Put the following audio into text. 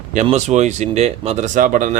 MS വോയിസിന്റെ മദ്രസാ പഠന.